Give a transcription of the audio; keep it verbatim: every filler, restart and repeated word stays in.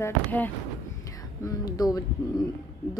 दर्द है। दो।